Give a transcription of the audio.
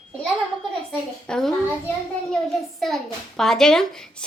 എല്ലാം നമുക്ക് രസമല്ലേ? പാചകം തന്നെ ഒരു രസമല്ലേ? പാചകം.